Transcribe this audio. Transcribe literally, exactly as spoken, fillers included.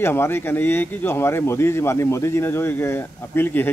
हमारे कहना ये है कि जो हमारे मोदी जी, माननीय मोदी जी ने जो अपील की है।